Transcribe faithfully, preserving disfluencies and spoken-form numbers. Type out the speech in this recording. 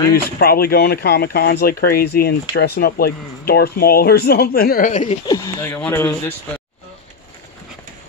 He was probably going to Comic-Cons like crazy and dressing up like Darth Maul or something, right? Like, I wonder who's this.